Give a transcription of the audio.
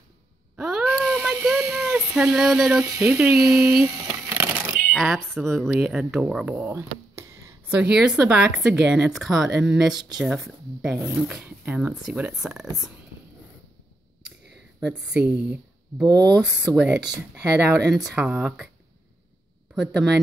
Oh my goodness. Hello, little kitty. Absolutely adorable. So here's the box again. It's called a Mischief Bank. And let's see what it says. Let's see. Bowl switch, head out and talk. Put the money.